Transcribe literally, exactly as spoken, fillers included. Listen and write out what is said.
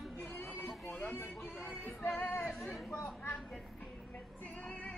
گیر گیر بشیم با هم یه فیلم.